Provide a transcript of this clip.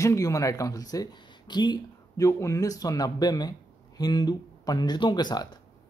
की human right council से कि जो 1990 में हिंदू पंडितों के साथ।